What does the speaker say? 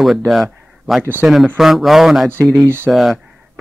Would like to sit in the front row, and I'd see these.